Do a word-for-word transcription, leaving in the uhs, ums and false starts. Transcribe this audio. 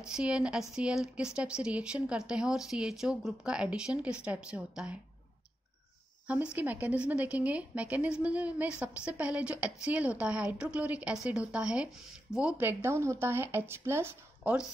C N S C L किस type से reaction करते हैं और C H O group का एडिशन किस टाइप से होता है। हम इसकी मैकेनिज्म देखेंगे। मैकेनिज्म में सबसे पहले जो H C L होता है, हाइड्रोक्लोरिक एसिड होता है, वो ब्रेकडाउन होता है H plus और।